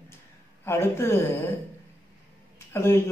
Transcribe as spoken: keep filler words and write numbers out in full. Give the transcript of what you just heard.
அடுத்து அது.